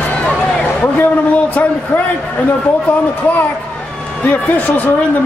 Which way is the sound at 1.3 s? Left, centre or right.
Left.